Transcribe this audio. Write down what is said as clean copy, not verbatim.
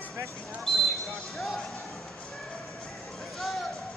Especially not when they got.